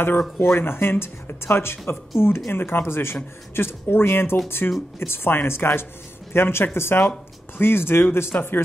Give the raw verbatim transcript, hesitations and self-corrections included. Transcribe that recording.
Accord and a hint, a touch of oud in the composition. Just oriental to its finest, guys. If you haven't checked this out, please do. This stuff here